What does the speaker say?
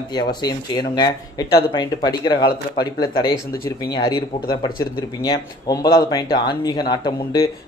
அவசியம் செய்யணுங்க. எட்டாவது பாயிண்ட், படிக்கிற காலத்தில் படிப்பில் தடையை சந்திச்சிருப்பீங்க, அரியர் போட்டு தான் படிச்சிருந்திருப்பீங்க. ஒன்பதாவது பாயிண்ட், ஆன்மீக நாட்டம் உண்டு.